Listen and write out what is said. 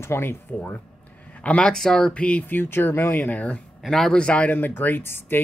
24. I'm XRP future millionaire, and I reside in the great state.